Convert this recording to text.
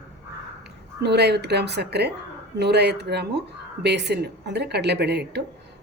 150 gram ಸಕ್ಕರೆ, 150 gram besan ಅಂದರೆ ಕಡಲೆಬೇಳೆ ಹಿಟ್ಟು.